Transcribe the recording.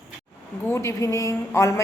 Good evening all my.